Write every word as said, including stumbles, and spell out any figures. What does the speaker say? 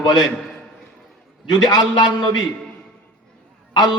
বলেন, যদি আল্লাহর নবী।